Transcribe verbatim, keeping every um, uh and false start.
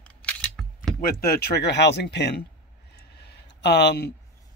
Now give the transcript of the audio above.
with the trigger housing pin. Um,